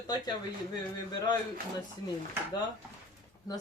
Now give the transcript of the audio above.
Так я вибираю насінинки. Да?